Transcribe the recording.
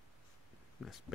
Una